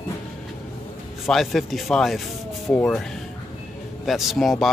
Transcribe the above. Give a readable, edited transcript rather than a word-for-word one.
$5.55 for that small bottle.